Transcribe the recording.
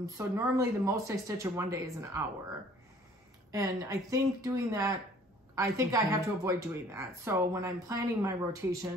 So normally the most I stitch in one day is an hour. And I think doing that, I think I have to avoid doing that. So when I'm planning my rotation,